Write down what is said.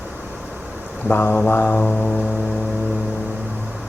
เบาๆ